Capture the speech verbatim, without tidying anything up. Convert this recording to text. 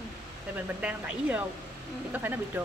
Tại mình mình đang đẩy vô thì có phải nó bị trượt.